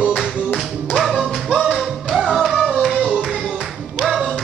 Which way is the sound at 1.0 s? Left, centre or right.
Centre.